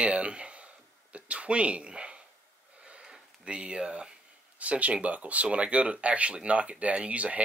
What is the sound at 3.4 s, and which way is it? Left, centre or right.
Speech, right.